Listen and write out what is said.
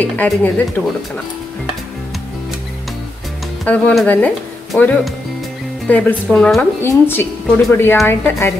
അരിഞ്ഞത് ഇട്ട് കൊടുക്കണം. അതുപോലെ തന്നെ 1 ടേബിൾ സ്പൂണോളം ഇഞ്ചി പൊടി പൊടിയായിട്ട്.